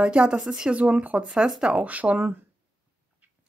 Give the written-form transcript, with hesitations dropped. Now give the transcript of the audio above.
Ja, das ist hier so ein Prozess, der auch schon